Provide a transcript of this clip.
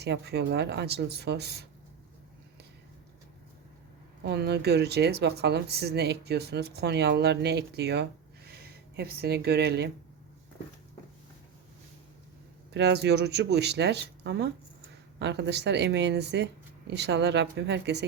Yapıyorlar. Acılı sos. Onu göreceğiz. Bakalım siz ne ekliyorsunuz? Konyalılar ne ekliyor? Hepsini görelim. Biraz yorucu bu işler ama arkadaşlar emeğinizi inşallah Rabbim herkese.